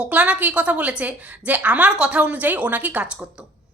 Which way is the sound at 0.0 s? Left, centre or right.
Right.